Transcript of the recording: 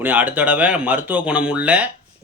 அடுத்த தடவை மருத்துவ குணமுள்ள.